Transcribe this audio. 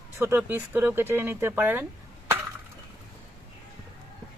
ছোট পিস করেও কেটে নিতে পারেন।